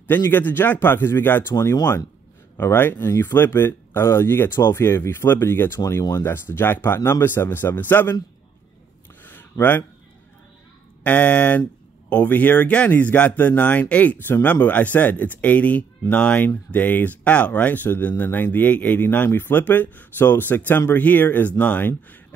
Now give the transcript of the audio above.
Then you get the jackpot because we got 21. All right? And you flip it, you get 12 here. If you flip it, you get 21. That's the jackpot number, 777. Right? And over here again, he's got the 9-8. So remember, I said it's 89 days out, right? So then the 98, 89, we flip it. So September here is 9.